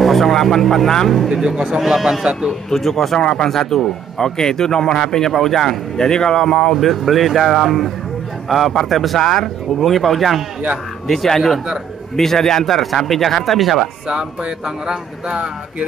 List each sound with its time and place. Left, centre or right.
0.0 s a sound: centre
0.3 s speech: centre
1.3 s speech: right
1.8 s a man's voice: centre
2.7 s a man's voice: centre
5.9 s a man's voice: left
6.7 s speech: centre
9.2 s speech: centre
14.0 s speech: right